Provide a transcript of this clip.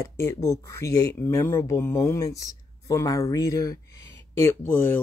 It will create memorable moments for my reader. It will.